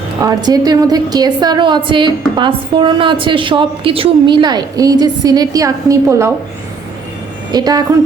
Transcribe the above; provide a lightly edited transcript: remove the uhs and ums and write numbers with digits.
আর যেহেতু এর মধ্যে কেসারও আছে, পাঁচফোড়নও আছে, সব কিছু মিলায় এই যে সিলেটি আখনি পোলাও, এটা এখন।